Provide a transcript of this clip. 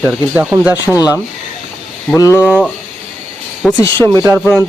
কিন্তু এখন যা শুনলাম বলল 2500 মিটার পর্যন্ত।